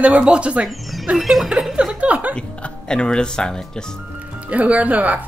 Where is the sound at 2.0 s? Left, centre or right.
Right.